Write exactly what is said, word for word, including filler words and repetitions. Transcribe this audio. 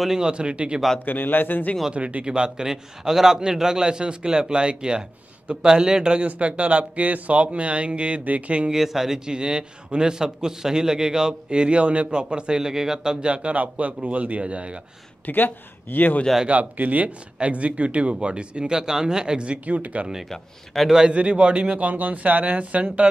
Controlling authority की बात करें, लाइसेंसिंग अथॉरिटी की बात करें, अगर आपने ड्रग लाइसेंस के लिए अप्लाई किया है तो पहले ड्रग इंस्पेक्टर आपके शॉप में आएंगे, देखेंगे सारी चीज़ें, उन्हें सब कुछ सही लगेगा, एरिया उन्हें प्रॉपर सही लगेगा, तब जाकर आपको अप्रूवल दिया जाएगा। ठीक है, ये हो जाएगा आपके लिए एग्जीक्यूटिव बॉडीज, इनका काम है एग्जीक्यूट करने का। एडवाइजरी बॉडी में कौन कौन से आ रहे हैं? सेंट्रल।